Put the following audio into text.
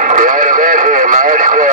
Ja, det er.